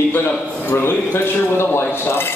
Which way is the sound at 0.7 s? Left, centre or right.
Left.